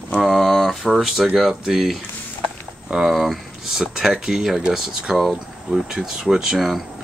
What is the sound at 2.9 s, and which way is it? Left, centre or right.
Speech, centre.